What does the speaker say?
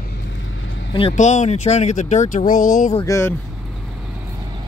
When you're plowing, you're trying to get the dirt to roll over good.